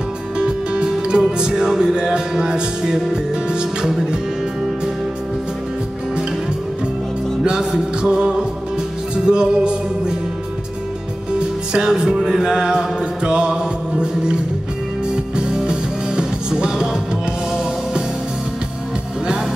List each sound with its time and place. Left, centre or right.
0.4 s music: centre
7.4 s music: centre
11.3 s music: centre